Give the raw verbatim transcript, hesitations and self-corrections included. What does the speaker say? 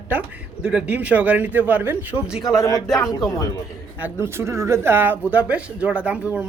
একটা দুটো ডিম সহকারে নিতে পারবেন, সবজি কালারের মধ্যে আনকমন, একদম ছোটো ছোটো বুদাপেস্ট। জোড়া দাম।